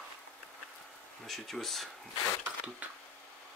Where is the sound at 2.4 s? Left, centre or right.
Right.